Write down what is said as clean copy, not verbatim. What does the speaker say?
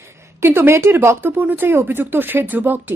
কিন্তু মেয়েটির বক্তব্য অনুযায়ী অভিযুক্ত সে যুবকটি।